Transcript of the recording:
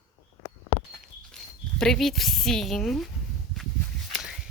Привіт всім!